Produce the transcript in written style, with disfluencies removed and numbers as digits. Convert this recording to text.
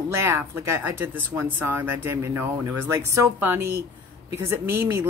Laugh. Like I did this one song that I didn't even know, and it was like so funny because it made me